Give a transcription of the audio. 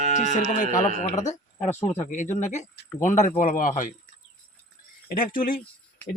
ঠিক সেরকম এই কালো পোকাটাতে একটা সুর থাকে, এই জন্য একে গন্ডারি পোকা বলা হয়। এটা অ্যাকচুয়ালি।